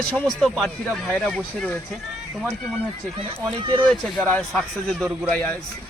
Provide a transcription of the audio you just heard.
সমস্ত প্রার্থীরা ভাইরা বসে রয়েছে, তোমার কি মনে হচ্ছে এখানে অনেকে রয়েছে যারা সাকসেসের দোরগোড়ায় আছে?